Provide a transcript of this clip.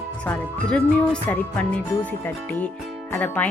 So அதை திரும்பியும் சரி பண்ணி தூசி தட்டி அதை.